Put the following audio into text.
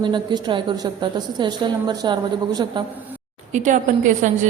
नक्कीच ट्राय करू शकता. तसंच हेअरस्टाईल नंबर 4मध्ये बघू शकता, इथे आपण केसांचे.